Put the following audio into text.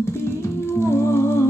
比我。